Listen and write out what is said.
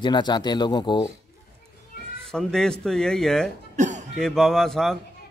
देना चाहते हैं लोगों को? संदेश तो यही है कि बाबा साहब।